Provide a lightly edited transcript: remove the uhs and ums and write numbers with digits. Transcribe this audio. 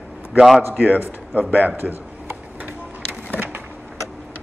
God's gift of baptism.